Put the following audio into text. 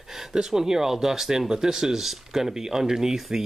This one here I'll dust in, but this is going to be underneath the